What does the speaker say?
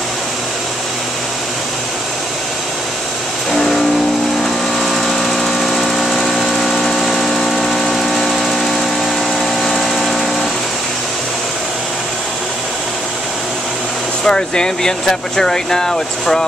As far as ambient temperature right now, it's probably